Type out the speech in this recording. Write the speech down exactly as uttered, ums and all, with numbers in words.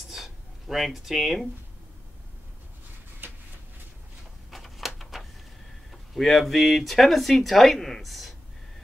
Ranked team. We have the Tennessee Titans.